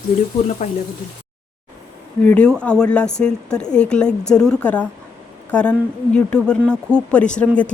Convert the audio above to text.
Video पूर्ण पाहिल्याबद्दल. Video आवडला असेल तर एक लाईक जरूर करा, कारण यूट्यूबरनं खूप परिश्रम घेतले.